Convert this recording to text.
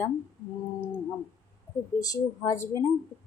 খুব বেশিও ভাজবে না।